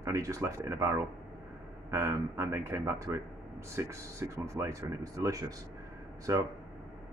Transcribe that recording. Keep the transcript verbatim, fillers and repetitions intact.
And he just left it in a barrel, um, and then came back to it six six months later, and it was delicious. So.